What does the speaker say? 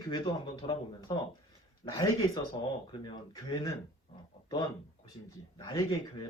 교회도 한번 돌아보면서 나에게 있어서 그러면 교회는 어떤 곳인지, 나에게 교회.